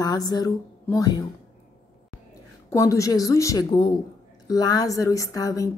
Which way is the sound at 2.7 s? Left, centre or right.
Centre.